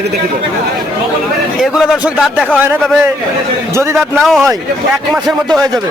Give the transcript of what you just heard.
এগুলো দর্শক দাঁত দেখা হয় না, তবে যদি দাঁত নাও হয় এক মাসের মধ্যে হয়ে যাবে।